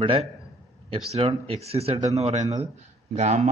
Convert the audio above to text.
ഇവിടെ epsilon X Z എന്ന് പറയുന്നത് ഗാമ.